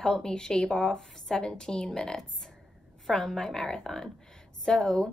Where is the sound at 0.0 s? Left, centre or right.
Centre.